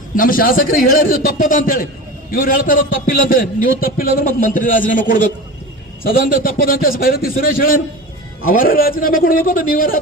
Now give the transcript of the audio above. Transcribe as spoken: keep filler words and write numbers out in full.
ನಮ್ಮ ಶಾಸಕರಿಗೆ ಹೇಳ್ಯಾರ ಇದು ತಪ್ಪದ ಅಂತ ಹೇಳಿ. ಇವ್ರು ಹೇಳ್ತಾರ ತಪ್ಪಿಲ್ಲ ಅಂತ. ನೀವು ತಪ್ಪಿಲ್ಲ ಅಂದ್ರೆ ಮತ್ತೆ ಮಂತ್ರಿ ರಾಜೀನಾಮೆ ಕೊಡ್ಬೇಕು. ಸದಾನಂದ ತಪ್ಪದಂತೆ ಭೈರತಿ ಸುರೇಶ್ ಹೇಳ್ಯಾರ, ಅವರ ರಾಜೀನಾಮೆ ಕೊಡ್ಬೇಕು ಅಂತ ನೀವರ.